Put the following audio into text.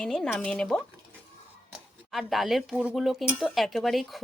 নিয়ে নামিয়ে নেব। আর ডালের পুরগুলো কিন্তু একেবারেই।